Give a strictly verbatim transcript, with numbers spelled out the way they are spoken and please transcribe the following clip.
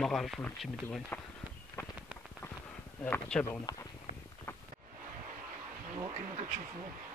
ما غنعرفوا تمدوين. يلا تابعونا. كما كتشوفوا.